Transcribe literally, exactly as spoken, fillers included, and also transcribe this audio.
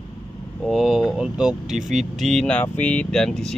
Oh, untuk D V D, Navi, dan di sini.